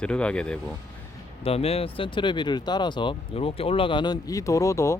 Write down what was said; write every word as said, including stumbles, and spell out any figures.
들어가게 되고, 그 다음에 센트레빌을 따라서 이렇게 올라가는 이 도로도.